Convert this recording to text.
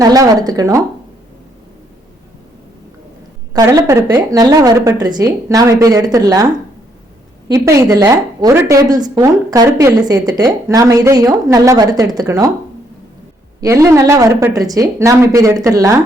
நல்லா வறுத்துக்கணும். கடலைப்பருப்பு நல்லா வறுபட்டுருச்சு. நாம் இப்போ இதை எடுத்துடலாம். இப்போ இதில் 1 டேபிள் ஸ்பூன் கருப்பு எள்ளு சேர்த்துட்டு நாம் இதையும் நல்லா வறுத்து எடுத்துக்கணும். எள்ளு நல்லா வறுபட்டுருச்சு. நாம் இப்போ இதை எடுத்துடலாம்.